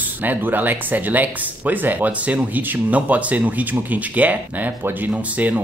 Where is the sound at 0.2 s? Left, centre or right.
Right.